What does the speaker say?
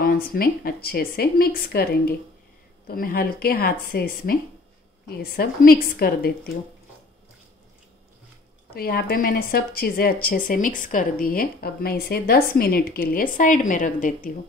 Prawns में अच्छे से मिक्स करेंगे। तो मैं हल्के हाथ से इसमें ये सब मिक्स कर देती हूँ। तो यहाँ पे मैंने सब चीज़ें अच्छे से मिक्स कर दी है। अब मैं इसे 10 मिनट के लिए साइड में रख देती हूँ।